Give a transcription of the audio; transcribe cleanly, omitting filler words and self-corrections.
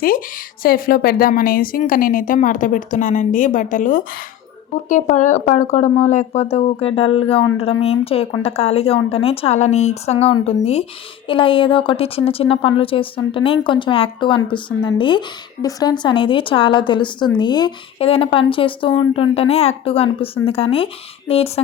సెల్ఫ్లో పెడదామనేసి ఇంకా నేనైతే మడత పెడుతున్నానండి బట్టలు. ఊరికే పడుకోవడమో లేకపోతే ఊరికే డల్గా ఉండడం ఏం చేయకుండా ఖాళీగా ఉంటేనే చాలా నీరసంగా ఉంటుంది. ఇలా ఏదో ఒకటి చిన్న చిన్న పనులు చేస్తుంటేనే ఇంకొంచెం యాక్టివ్ అనిపిస్తుందండి. డిఫరెన్స్ అనేది చాలా తెలుస్తుంది. ఏదైనా పని చేస్తూ ఉంటుంటేనే యాక్టివ్గా అనిపిస్తుంది, కానీ నీరసంగా.